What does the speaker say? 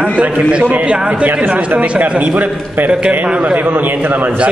Anche perché sono piante che sono state carnivore perché non avevano niente da mangiare.